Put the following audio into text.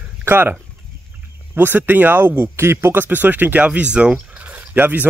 Cara, você tem algo que poucas pessoas têm, que é a visão. E a visão